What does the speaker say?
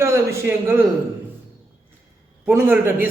விஷயங்கள் பொண்ணுங்கள்ட்ட.